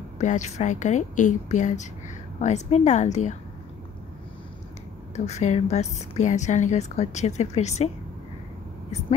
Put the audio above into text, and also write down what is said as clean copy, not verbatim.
प्याज फ्राई करें, एक प्याज और इसमें डाल दिया। तो फिर बस प्याज डालने के बाद इसको अच्छे से फिर से इसमें।